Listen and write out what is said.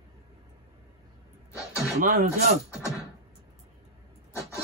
Come on, let's go.